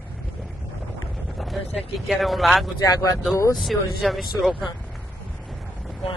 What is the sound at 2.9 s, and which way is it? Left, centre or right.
Speech, left.